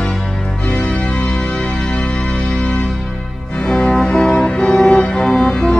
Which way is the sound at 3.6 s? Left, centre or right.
Centre.